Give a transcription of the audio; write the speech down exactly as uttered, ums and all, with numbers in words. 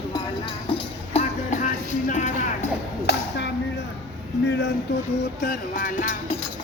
वाला हा घर हा शिनारा कसा मिळन मिळन तो धोतरवाला.